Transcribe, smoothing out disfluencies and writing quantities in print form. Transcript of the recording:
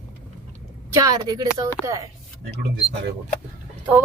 चार, तिकडे चौथा आहे. इकडून दिसणार आहे बघ. तो.